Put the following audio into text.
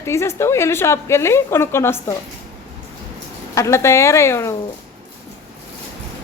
తీసేస్తావు, వెళ్ళి షాప్కి వెళ్ళి కొనుక్కొని వస్తావు. అట్లా తయారయ్యావు నువ్వు.